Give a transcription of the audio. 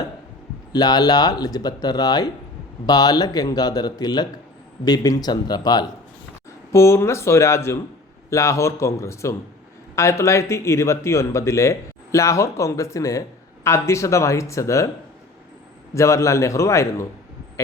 ലാലാ ലജ്പത് റായ്, ബാലഗംഗാധര തിലക്, ബിപിൻ ചന്ദ്രപാൽ. പൂർണ്ണ സ്വരാജും ലാഹോർ കോൺഗ്രസും. 1929 ലാഹോർ കോൺഗ്രസിന് അധ്യക്ഷത വഹിച്ചത് ജവഹർലാൽ നെഹ്റു ആയിരുന്നു.